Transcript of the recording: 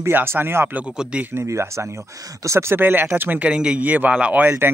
भी आसानी हो, आप लोगों को देखने भी आसानी हो। तो सबसे पहले अटैचमेंट करेंगे ये वाला ऑयल टैंक।